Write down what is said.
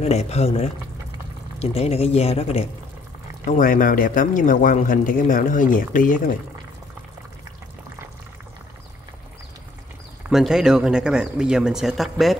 Nó đẹp hơn nữa đó. Nhìn thấy là cái da rất là đẹp. Ở ngoài màu đẹp lắm nhưng mà qua màn hình thì cái màu nó hơi nhạt đi á các bạn. Mình thấy được rồi nè các bạn. Bây giờ mình sẽ tắt bếp.